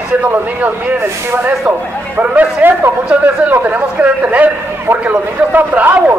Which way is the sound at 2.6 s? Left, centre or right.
Right.